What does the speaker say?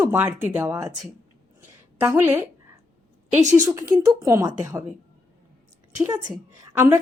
বাড়তি দেওয়া আছে, তাহলে এই শিশুকে কিন্তু কমাতে হবে। ঠিক আছে, আমরা।